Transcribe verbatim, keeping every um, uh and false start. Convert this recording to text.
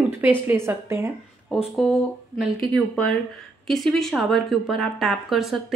Toothpaste ले सकते हैं, उसको नलके के ऊपर, किसी भी शावर के ऊपर आप टैप कर सकते हैं।